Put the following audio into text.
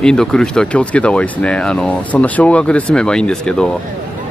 インド来る人は気をつけた方がいいですね。そんな少額で済めばいいんですけど。